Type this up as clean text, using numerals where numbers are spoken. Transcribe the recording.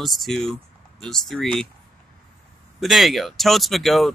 Those two, those three. But there you go. Totes McGoat.